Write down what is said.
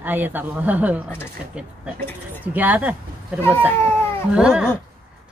Ayazam kirib ketibdi. Tugadi bir bo'lsa. Ha.